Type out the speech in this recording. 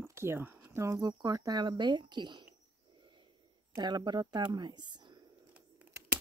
Aqui, ó. Então, eu vou cortar ela bem aqui, pra ela brotar mais.